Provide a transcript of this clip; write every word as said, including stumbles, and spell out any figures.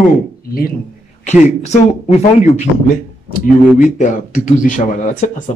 Lino. Okay, so we found your peak, ne? You were with uh, Duduzi Shabalala. Tell us.